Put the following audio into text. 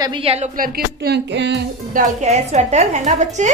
अभी yellow colour की डाल के आया स्वेटर, है ना बच्चे?